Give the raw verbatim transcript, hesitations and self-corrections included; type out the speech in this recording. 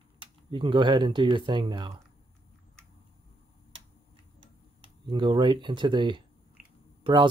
You can go ahead and do your thing now. You can go right into the browser.